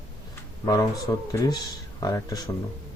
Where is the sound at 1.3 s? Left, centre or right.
Centre.